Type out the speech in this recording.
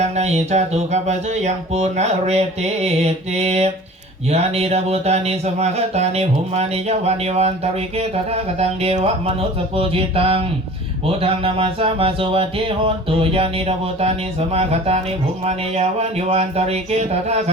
Na hi jātu gabbhaseyyaṃ punaretīti. Yānīdha bhūtāni samāgatāni, bhummāni vā yāni va antalikkhe, tathāgataṃ devamanussapūjitaṃ, buddhaṃ namassāma suvatthi hotu. Yānīdha bhūtāni samāgatāni, bhummāni vā yāni va antalikkhe, tathāgataṃ